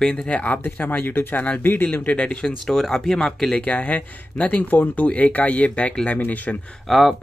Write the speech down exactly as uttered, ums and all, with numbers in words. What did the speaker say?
उपेंद्र है, आप देख रहे हैं हमारा YouTube channel B D limited edition store. अभी हम आपके लेके आए हैं nothing phone to ए का ये बैक लेमिनेशन।